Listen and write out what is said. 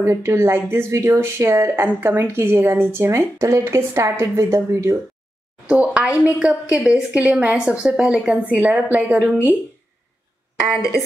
Forget to like this video, share and comment कीजिएगा नीचे में। तो let get started with the video. तो आई makeup के बेस के लिए मैं सबसे पहले कंसीलर अप्लाई करूंगी एंड।